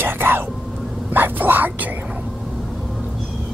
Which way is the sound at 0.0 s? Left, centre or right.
Right.